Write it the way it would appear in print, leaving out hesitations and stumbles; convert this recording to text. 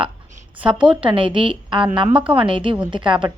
Support అనేది, ఆ నమ్మకం అనేది ఉంది కాబట్టి.